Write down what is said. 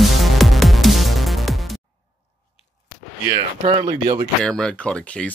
Yeah, apparently the other camera caught a case.